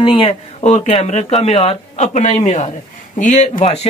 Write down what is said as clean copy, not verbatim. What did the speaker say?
नहीं है और कैमरे का मेयार अपना ही मेयार है। ये वाशे।